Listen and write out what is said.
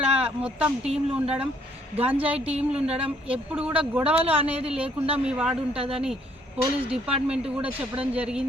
మొత్తం టీంలు ఉండడం, గంజాయి టీంలు ఉండడం, ఎప్పుడు కూడా గొడవలు అనేది లేకుండా మీ వాడు ఉంటుందని పోలీస్ డిపార్ట్మెంట్ కూడా చెప్పడం జరిగింది.